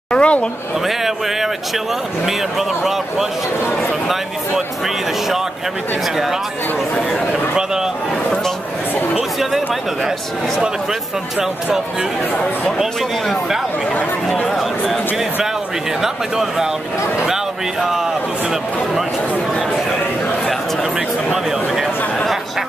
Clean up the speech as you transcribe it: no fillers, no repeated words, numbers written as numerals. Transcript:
Rolling. I'm here, we're here at Chilla. Me and brother Rob Rush from 94.3, The Shark, everything that rocks. And brother from, what's your name? I know that. Brother Chris from Channel 12 News. All we need is Valerie here from Long Island. We need Valerie here, not my daughter Valerie. Valerie, who's going to put commercials on the damn show. So we can make some money over here.